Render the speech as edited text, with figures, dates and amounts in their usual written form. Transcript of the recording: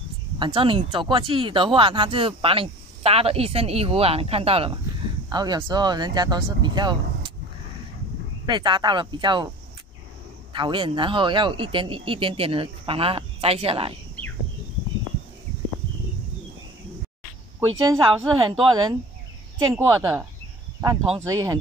反正你走过去的话，它就把你扎的一身衣服啊，你看到了吗？然后有时候人家都是比较被扎到了比较讨厌，然后要一点一点点的把它摘下来。鬼针草是很多人见过的，但同时也很。